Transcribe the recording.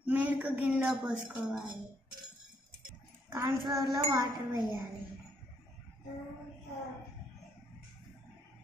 Milk గిన్నెలో పోసుకోవాలి. కార్న్ఫ్లోర్లో water వేయాలి.